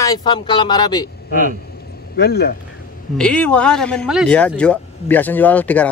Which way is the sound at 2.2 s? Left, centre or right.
Left.